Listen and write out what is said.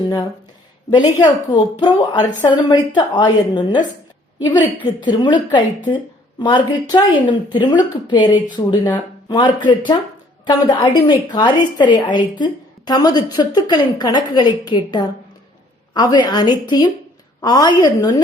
பெலகியாவுக்கு ஒப்புரவு அருட்சாதனம் அளித்த ஆயர் நொன்னஸ் இவருக்கு திருமுழுக்கு அளித்து மார்கரெட்டா என்னும் திருமுழுக்கு பெயரை சூடினார். மார்கரெட்டா தமது அடிமை காரியஸ்தரை அழைத்து தமது சொத்துக்களின் கணக்குகளை கேட்டார். அவை அனைத்தையும் ஆயர்.